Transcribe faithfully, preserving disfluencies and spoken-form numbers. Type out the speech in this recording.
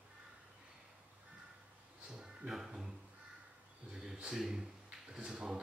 So yeah, I'm basically seeing the disadvantage.